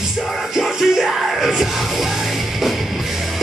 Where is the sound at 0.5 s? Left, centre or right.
Centre.